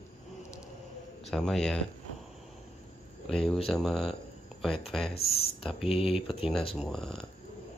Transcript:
Sama ya, Leo sama White Face, tapi betina semua.